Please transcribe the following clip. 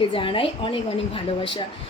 জানাই অনেক অনেক ভালোবাসা।